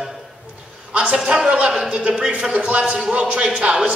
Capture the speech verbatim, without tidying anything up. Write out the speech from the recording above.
On September eleventh, the debris from the collapsing World Trade Towers